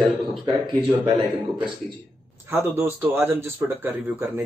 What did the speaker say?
Channel को subscribe कीजिए और बेल आइकन को प्रेस कीजिए। हाँ तो दोस्तों, आज हम जिस प्रोडक्ट का रिव्यू करने